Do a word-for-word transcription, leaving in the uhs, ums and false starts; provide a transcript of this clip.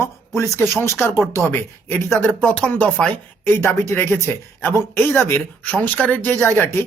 পুলিশকে সংস্কার করতে হবে। এটি তাদের প্রথম দফায় এই দাবিটি রেখেছে এবং এই দাবির সংস্কারের যে জায়গাটি।